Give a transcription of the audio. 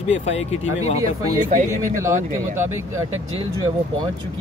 भी FIA की टीमें वहाँ पर FIA की टीमें इत्तलाआत के मुताबिक अटक जेल जो है वो पहुँच चुकी।